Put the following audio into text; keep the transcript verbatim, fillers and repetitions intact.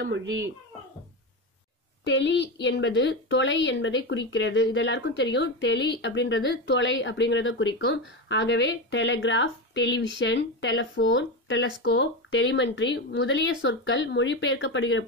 மொழி. டெலி என்பது தொலை என்பதை குறிக்கிறது. இது எல்லாருக்கும் தெரியும். டெலி அப்படின்றது தொலை அப்படிங்கிறத குறிக்கும். ஆகவே telegraph, television, telephone, telescope, telemetry முதலிய சொற்கள் மொழிபெயர்க்கப்படுகிற.